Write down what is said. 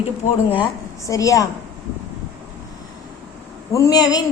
போடுங்க, சரியா? உண்மையாகவே.